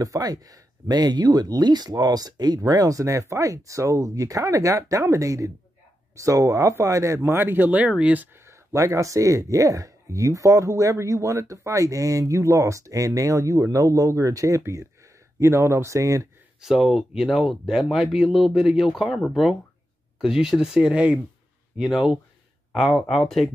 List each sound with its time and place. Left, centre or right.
0.0 s speech: right
2.6 s speech: right
7.2 s speech: right
8.5 s speech: right
16.6 s speech: centre